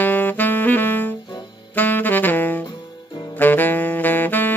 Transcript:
(no speech)